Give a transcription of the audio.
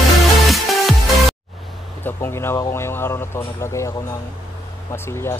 Ito pong ginawa ko ngayong araw na to, naglagay ako ng masilya.